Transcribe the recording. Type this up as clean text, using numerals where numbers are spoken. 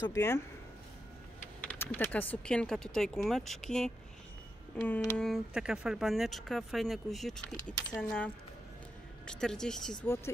Sobie taka sukienka, tutaj gumeczki, taka falbaneczka, fajne guziczki i cena 40 zł.